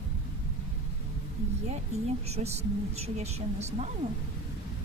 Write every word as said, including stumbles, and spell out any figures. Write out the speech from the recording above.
Є і щось, що я ще не знаю.